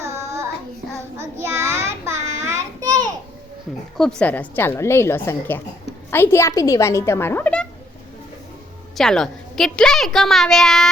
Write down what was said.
11, 12, 13. ખૂબ સરસ. ચાલો, લઈ લો સંખ્યા. અહીંથી આપી દેવાની તમારે, હો બેટા. ચાલો, કેટલા એકમ આવ્યા?